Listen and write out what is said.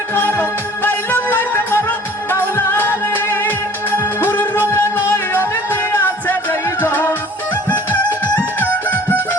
করো, পাইলে পাইতে পারো মাওলা রে। গুরুর রূপে নয়নে দিয়াছে যেই জন।